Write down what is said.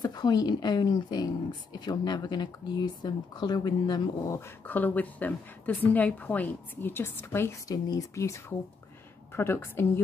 The point in owning things if you're never going to use them, colour in them or colour with them? There's no point. You're just wasting these beautiful products and